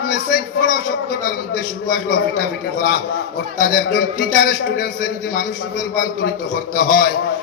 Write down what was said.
Message পড়ো শব্দটার মধ্যে শুরু আসলো ফিটাফিটি করা। অর্থাৎ একজন টিচার স্টুডেন্টস যদি মানুষ রূপে রূপান্তরিত করতে হয়।